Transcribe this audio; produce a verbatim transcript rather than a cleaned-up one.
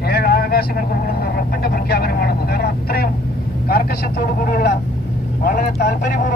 ഏഴ് ആകാശങ്ങൾക്ക് മുകളിൽ റബ്ബിന്റെ പ്രഖ്യാപനമാണെന്ന്. കാരണം അത്രയും കാർക്കശ്യത്തോടു കൂടിയുള്ള വളരെ താല്പര്യപൂർവ്വം.